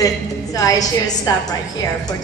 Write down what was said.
So I should stop right here for.